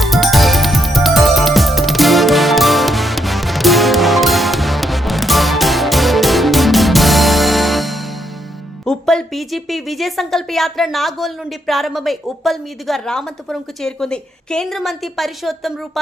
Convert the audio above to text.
Uppal BJP విజయ సంకల్ప యాత్ర నాగోల్ నుండి ప్రారంభమై ఉప్పల్ మీదుగా రామంతపురంకు చేరుకుంది. కేంద్ర మంత్రి పరుషోత్తం రూపా.